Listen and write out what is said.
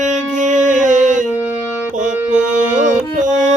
মেঘে কপট।